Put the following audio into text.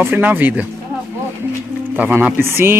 Sofre na vida. Tava na piscina.